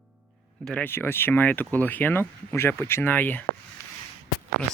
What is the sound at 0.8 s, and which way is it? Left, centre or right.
Speech, left.